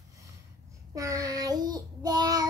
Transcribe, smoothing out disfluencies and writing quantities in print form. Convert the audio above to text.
Naik.